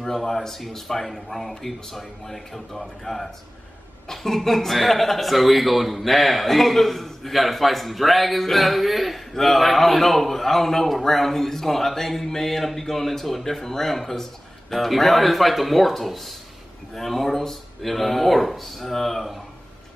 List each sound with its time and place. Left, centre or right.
0.0 s a man's voice: centre